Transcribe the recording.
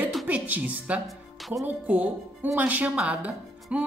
Petista colocou uma chamada